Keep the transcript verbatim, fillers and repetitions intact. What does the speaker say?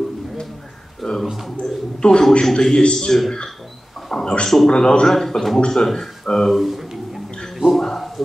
Тоже, в общем-то, есть что продолжать, потому что, ну,